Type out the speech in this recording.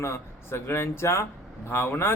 सगळ्यांच्या भावना.